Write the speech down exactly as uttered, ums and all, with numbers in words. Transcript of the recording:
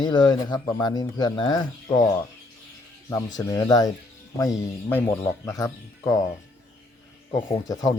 นี้เลยนะครับ ประมาณนี้เพื่อนนะ ก็ นำเสนอได้ไม่ไม่หมดหรอกนะครับ ก็ ก็คงจะเท่า